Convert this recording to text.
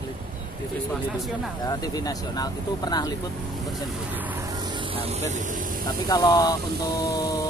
TV nasional. Ya, TV nasional itu pernah liput untuk Senbodi. Nah, mungkin itu. Tapi kalau untuk